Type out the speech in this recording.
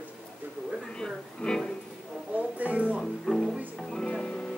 They go everywhere, they run into people all day long. You're always in contact with